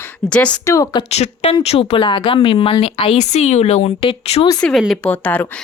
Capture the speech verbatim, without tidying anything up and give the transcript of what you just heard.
Just ఒక చుట్టం చూపులాగా మిమ్మల్ని ఐసీయూలో ఉంటే చూసి వెళ్ళిపోతారు.